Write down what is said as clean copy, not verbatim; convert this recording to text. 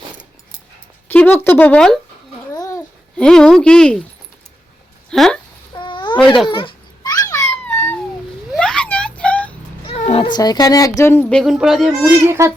কি বক্তব্য বল? এই ও কি? হ্যাঁ, ওই দেখো। আচ্ছা, এখানে একজন বেগুন পোড়া দিয়ে মুড়ি দিয়ে খাচ্ছে।